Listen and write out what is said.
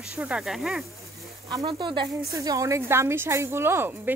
800 টাকা। হ্যাঁ, আমরা তো দেখা যাচ্ছে যে অনেক দামি শাড়িগুলো।